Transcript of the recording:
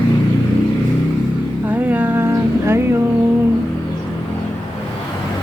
Ayan, ayun.